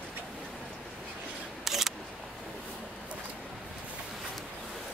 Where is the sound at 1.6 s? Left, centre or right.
Centre.